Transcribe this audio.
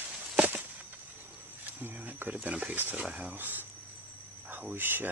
Yeah, that could have been a piece of the house. Holy shit.